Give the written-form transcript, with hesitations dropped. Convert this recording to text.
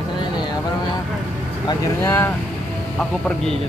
Ini apa namanya? Akhirnya aku pergi.